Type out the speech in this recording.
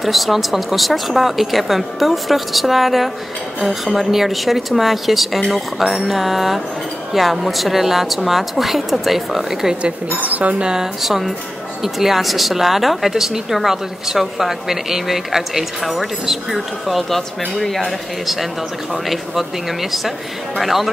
Het restaurant van het Concertgebouw. Ik heb een peulvruchtensalade, gemarineerde cherrytomaatjes en nog een mozzarella tomaat. Hoe heet dat even? Ik weet het even niet. Zo'n Italiaanse salade. Het is niet normaal dat ik zo vaak binnen één week uit eten ga hoor. Dit is puur toeval dat mijn moeder jarig is en dat ik gewoon even wat dingen miste. Maar aan de andere